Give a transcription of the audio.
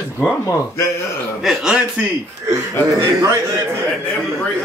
Grandma. Yeah. That auntie. That great auntie. That great.